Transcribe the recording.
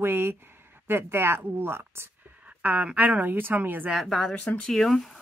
Way that that looked. I don't know. You tell me, is that bothersome to you?